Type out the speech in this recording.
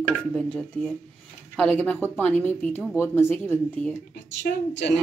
Coffee बन जाती है। हालांकि मैं खुद पानी में ही पीती हूँ, बहुत मज़े की बनती है। अच्छा।